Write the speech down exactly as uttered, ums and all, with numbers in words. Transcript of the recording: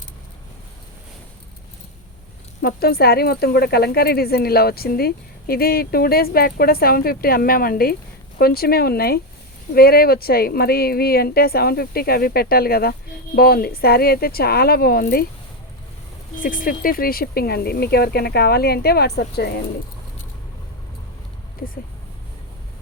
మొత్తం శారీ మొత్తం కూడా కలంకారీ డిజైన్ ఇలా వచ్చింది. ఇది two days back కూడా సెవెన్ ఫిఫ్టీ అమ్మామండి. కొంచెమే ఉన్నాయి, వేరే వచ్చాయి. మరి ఇవి అంటే సెవెన్ ఫిఫ్టీకి అవి పెట్టాలి కదా. బాగుంది శారీ అయితే, చాలా బాగుంది. Six fifty free shipping అండి. మీకు ఎవరికైనా కావాలి అంటే వాట్సాప్ చేయండి. తీసే.